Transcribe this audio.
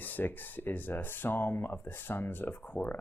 6 is a psalm of the sons of Korah.